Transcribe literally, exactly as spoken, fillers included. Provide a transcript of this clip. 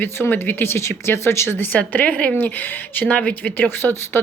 Від суми дві тисячі п'ятсот шістдесят три гривні чи навіть від трьохсот.